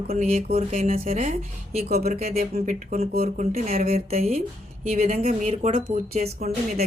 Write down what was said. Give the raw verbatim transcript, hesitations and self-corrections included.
ఏ కోరికైనా సరే ఈ కొబ్బరికాయ దీపం పెట్టుకొని కోరుకుంటే నెరవేరుతాయి. ఈ విధంగా మీరు కూడా పూజ చేసుకోండి. మీ దగ్గర.